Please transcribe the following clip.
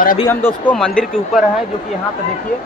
और अभी हम दोस्तों मंदिर के ऊपर हैं, जो कि यहाँ पे देखिए।